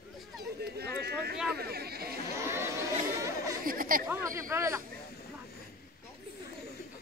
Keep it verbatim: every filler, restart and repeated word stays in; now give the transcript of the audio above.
Lo besó el diablo. Vamos siempre la.